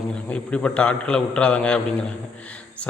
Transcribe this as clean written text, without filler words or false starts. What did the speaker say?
இப்படிப்பட்ட ஆட்களை விட்டுறாதங்க அப்படிங்கிறாங்க.